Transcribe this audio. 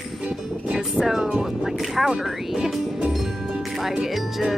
It's so like powdery, like it